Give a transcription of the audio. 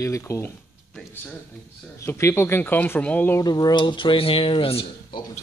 Really cool. Thank you, sir. Thank you, sir. So people can come from all over the world, train here, and Yes, sir. Open to